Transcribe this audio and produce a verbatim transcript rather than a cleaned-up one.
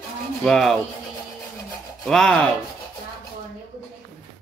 વાવ વાવ.